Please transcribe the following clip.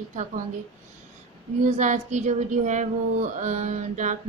ठीक ठाक होंगे। व्यूअर्स, आज की जो वीडियो है वो डार्क।